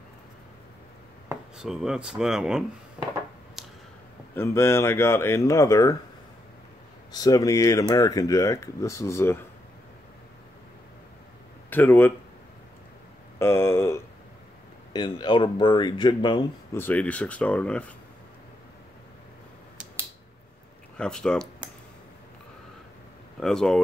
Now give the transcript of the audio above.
So that's that one. And then I got another 78 American Jack. This is a Titiwit in Elderberry Jig Bone. This is an $86 knife. Half stop. As always.